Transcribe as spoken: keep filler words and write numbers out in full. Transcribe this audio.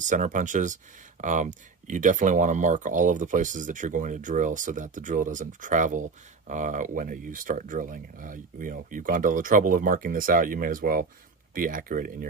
Center punches. Um, you definitely want to mark all of the places that you're going to drill so that the drill doesn't travel uh, when you start drilling. Uh, you know, you've gone to all the trouble of marking this out. You may as well be accurate in your